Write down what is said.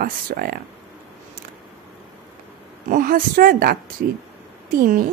আশ্রয়া, মহাশ্রয় দাত্রী তিনি।